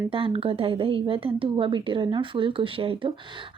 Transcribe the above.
ಅಂತ ಅನ್ಕೋತಾ ಇದ್ದೆ. ಇವತ್ತಂತೂ ಹೂವು ಬಿಟ್ಟಿರೋದು ನೋಡಿ ಫುಲ್ ಖುಷಿ ಆಯಿತು.